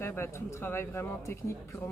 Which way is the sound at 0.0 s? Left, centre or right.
Left.